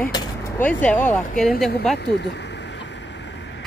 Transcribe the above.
Pois é, ó lá, querendo derrubar tudo.